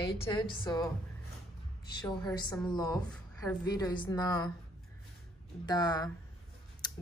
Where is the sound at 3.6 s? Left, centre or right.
Centre.